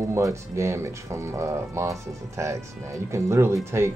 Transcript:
Much damage from monsters attacks, man. You can literally take